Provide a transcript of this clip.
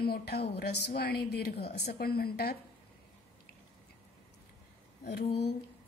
मोठा उ, ऱ्हस्व आणि दीर्घ असं पण म्हणतात. रू.